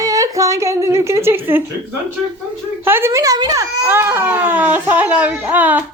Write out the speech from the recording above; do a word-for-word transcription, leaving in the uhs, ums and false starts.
Hayır, Kaan kendininkini çeksin. Çek lan, çek lan, çek. Hadi Mina, Mina. Aa, Salih abi. Aa.